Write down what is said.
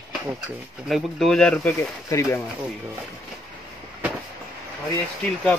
Okay okay. लगभग 2000 रुपये के करीब है हमारे। Okay okay. और ये स्टील का।